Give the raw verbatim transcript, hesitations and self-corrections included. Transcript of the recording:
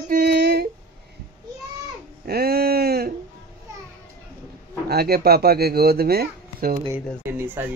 आके पापा के गोद में सो गई दोस्तों। निशा जी।